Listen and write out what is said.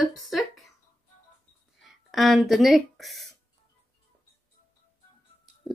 Lipstick and the NYX.